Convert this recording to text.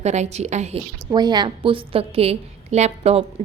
करायची आहे. वह्या, पुस्तके, लॅपटॉप.